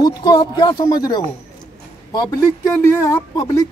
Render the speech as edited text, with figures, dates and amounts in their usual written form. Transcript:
खुद को आप क्या समझ रहे हो? पब्लिक के लिए आप पब्लिक।